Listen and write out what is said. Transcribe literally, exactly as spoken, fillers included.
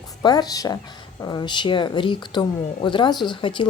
Вперше, ще рік тому, одразу захотіла.